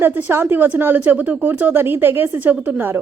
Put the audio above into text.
శాంతి వచనాలు చెబుతూ కూర్చోదని తెగేసి చెబుతున్నారు.